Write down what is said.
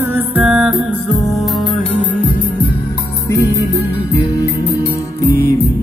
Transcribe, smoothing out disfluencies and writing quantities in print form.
Giang rồi, xin đừng tìm.